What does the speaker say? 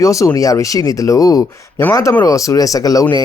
ပြောဆိုနေရတွေရှိနေတယ်လို့မြန်မာတပ်မတော်ဆိုတဲ့စကားလုံးနဲ့